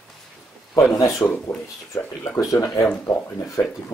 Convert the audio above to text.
Poi non è solo questo, cioè la questione è un po' in effetti